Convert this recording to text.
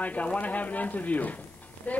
Mike, I want to have an interview.